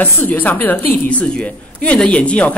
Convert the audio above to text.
视觉上变成立体视觉，因为你的眼睛哦。